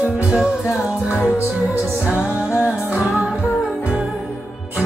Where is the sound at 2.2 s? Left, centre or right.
Right.